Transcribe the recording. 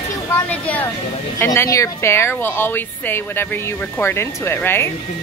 You want to do. And then your bear will always say whatever you record into it, right?